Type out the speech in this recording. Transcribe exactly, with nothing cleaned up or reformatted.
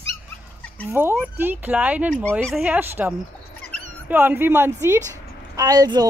Wo die kleinen Mäuse herstammen. Ja, und wie man sieht, also.